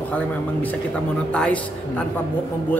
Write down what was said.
Hal yang memang bisa kita monetize tanpa membuat.